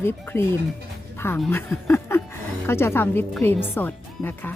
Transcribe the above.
วิปครีมพัง เขาจะทำวิปครีมสดนะคะ